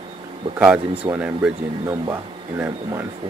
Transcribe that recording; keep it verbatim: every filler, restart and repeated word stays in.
Because him see one of him brethren number in him woman phone.